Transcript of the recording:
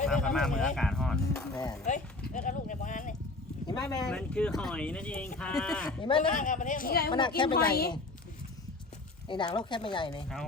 มาพม่าเมืองอากาศฮ้อน แม่น เฮ้ยเอิ้นเอาลูกในบ้านนี่ เห็นไหมแม่ มันคือหอยนั่นเองค่ะ เห็นไหมนะ นั่งกันประเทศ มันนักแค่ไม่ใหญ่นี่ไอ้นางลูกแค่ไม่ใหญ่นี่ เอา